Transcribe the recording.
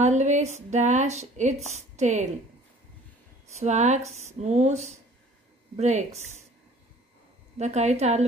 Always dash its tail. Swags, moves, breaks. The kite always.